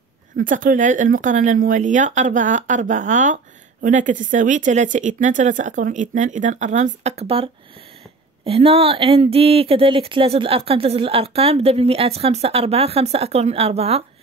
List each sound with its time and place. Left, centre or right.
0.4 s speech: right
8.5 s speech: right